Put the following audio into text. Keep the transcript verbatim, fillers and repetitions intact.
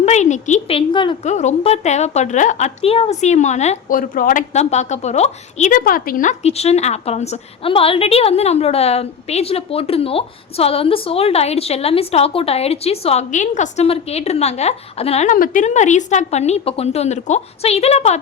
நம்ம இன்னைக்கு பெண்களுக்கு ரொம்ப தேவைப்படுற அத்தியாவசியமான ஒரு ப்ராடக்ட் தான் பார்க்க போகிறோம். இது பார்த்தீங்கன்னா கிச்சன் ஆப்ரான்ஸ். நம்ம ஆல்ரெடி வந்து நம்மளோட பேஜில் போட்டிருந்தோம். ஸோ அதை வந்து சோல்ட் ஆயிடுச்சு, எல்லாமே ஸ்டாக் அவுட் ஆயிடுச்சு. So again customer கேட்டிருந்தாங்க, அதனால நம்ம திரும்ப ரீஸ்டாக் பண்ணி இப்போ கொண்டு வந்திருக்கோம். ஸோ இதில்.